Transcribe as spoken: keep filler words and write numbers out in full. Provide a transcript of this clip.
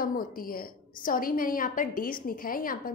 कम होती है। सॉरी, मैंने यहाँ पर डेज लिखा है, यहाँ पर।